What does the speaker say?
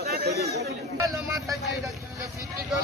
ମାତା।